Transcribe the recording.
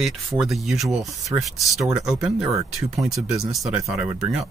Wait for the usual thrift store to open. There are 2 points of business that I thought I would bring up.